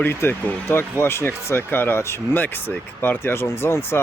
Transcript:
Polityku. Tak właśnie chce karać Meksyk. Partia rządząca.